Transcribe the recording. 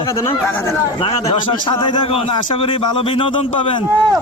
দর্শক সাথেই থাকুন, আশা করি ভালো বিনোদন পাবেন।